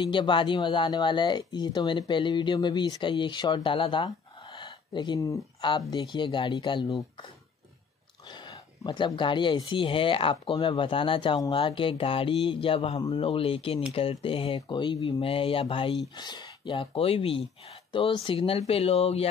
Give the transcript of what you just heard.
के बाद ही मज़ा आने वाला है। ये तो मैंने पहले वीडियो में भी इसका ये एक शॉट डाला था, लेकिन आप देखिए गाड़ी का लुक, मतलब गाड़ी ऐसी है। आपको मैं बताना चाहूँगा कि गाड़ी जब हम लोग लेके निकलते हैं, कोई भी मैं या भाई या कोई भी, तो सिग्नल पे लोग या।